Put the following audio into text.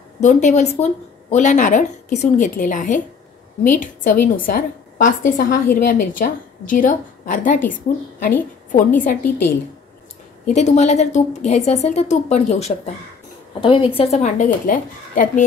2 tablespoon ओला नारळ किसून घेतलेला आहे, मीठ चवीनुसार, 5 ते 6 हिरव्या मिरच्या, जिरं अर्धा टीस्पून आणि फोडणीसाठी तेल. इथे तुम्हाला जर तूप घ्यायचं असेल तर तूप पण घेऊ शकता. आता मी मिक्सरचं भांडं घेतलं आहे, त्यात मी